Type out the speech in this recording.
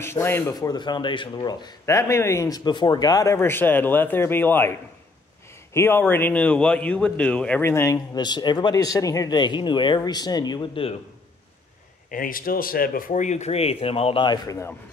Slain before the foundation of the world. That means before God ever said, let there be light, he already knew what you would do, everything. Everybody is sitting here today, he knew every sin you would do. And he still said, before you create them, I'll die for them.